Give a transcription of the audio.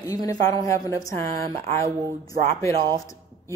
Even if I don't have enough time, I will drop it off,